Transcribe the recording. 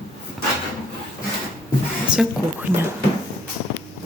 Це кухня.